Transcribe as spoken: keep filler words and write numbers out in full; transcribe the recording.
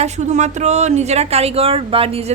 শুধুমাত্র নিজেরা কারিগর বা নিজে।